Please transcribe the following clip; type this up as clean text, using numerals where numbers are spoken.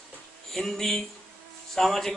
हिंदी सामाजिक।